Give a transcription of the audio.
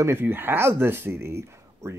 If you have this CD, or